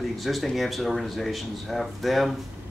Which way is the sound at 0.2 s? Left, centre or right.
Centre.